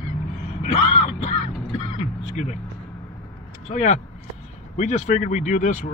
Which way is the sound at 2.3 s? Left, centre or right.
Left.